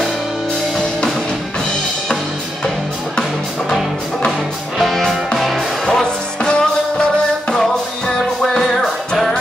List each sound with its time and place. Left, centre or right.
4.7 s music: centre
5.9 s music: centre
8.1 s music: centre